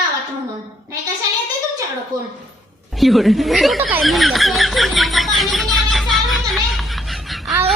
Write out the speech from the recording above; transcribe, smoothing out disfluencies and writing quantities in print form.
गावात म्हणून. नाही कशाला येतंय तुमच्याकडं कोण? मी कुठं काय म्हणलं? सोय केली नाही का? पाणी बिणी आणायचं चालू आहे का नाही? अहो.